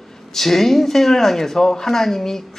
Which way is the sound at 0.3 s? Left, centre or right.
Centre.